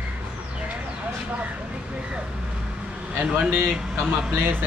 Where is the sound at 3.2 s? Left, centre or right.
Right.